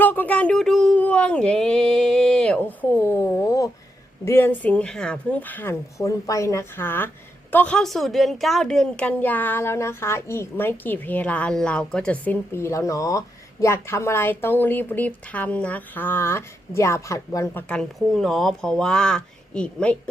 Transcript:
โลกของการดูดวง เย้โอ้โห เดือนสิงหาเพิ่งผ่านพ้นไปนะคะ ก็เข้าสู่เดือน 9 เดือนกันยาแล้วนะคะ อีกไม่กี่เพลาเราก็จะสิ้นปีแล้วเนาะอยากทำอะไรต้องรีบๆทำนะคะ อย่าผัดวันประกันพรุ่งเนาะเพราะว่าอีกไม่